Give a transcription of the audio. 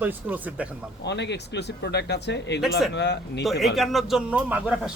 Exclusive দেখেন মাল। অনেক এক্সক্লুসিভ প্রোডাক্ট আছে, এগুলো দেখছেন? তো আপনারা নিতে পারবেন। এই কারণের জন্য মাগুরা।